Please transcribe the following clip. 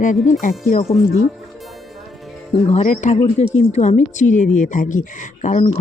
একদিন একই রকম দিই। ঘরের ঠাকুরকে কিন্তু আমি চিড়ে দিয়ে থাকি, কারণ।